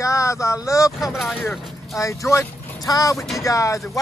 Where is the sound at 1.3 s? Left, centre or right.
Left.